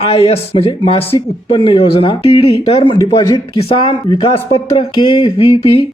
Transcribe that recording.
म्हणजे मासिक उत्पन्न योजना, TD term deposit, किसान विकास पत्र KVP.